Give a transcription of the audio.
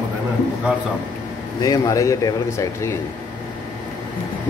है ना वकार साहब। नहीं, हमारे ये टेबल के सेक्रेटरी हैं जी।